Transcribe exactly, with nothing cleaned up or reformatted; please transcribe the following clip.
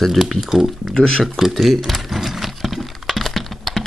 Deux picots de chaque côté.